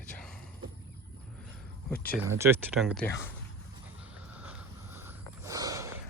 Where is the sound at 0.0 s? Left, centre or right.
Centre.